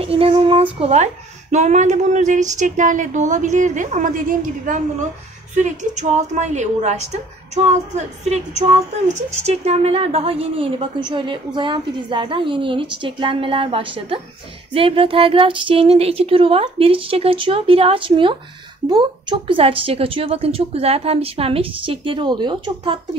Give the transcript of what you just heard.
İnanılmaz kolay. Normalde bunun üzeri çiçeklerle dolabilirdi ama dediğim gibi ben bunu sürekli çoğaltmayla uğraştım. Sürekli çoğalttığım için çiçeklenmeler daha yeni yeni, bakın şöyle uzayan filizlerden yeni yeni çiçeklenmeler başladı. Zebra telgraf çiçeğinin de iki türü var. Biri çiçek açıyor, biri açmıyor. Bu çok güzel çiçek açıyor. Bakın çok güzel pembiş pembiş çiçekleri oluyor. Çok tatlı bir